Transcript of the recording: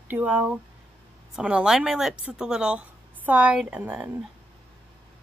Duo. So I'm going to line my lips with the little side and then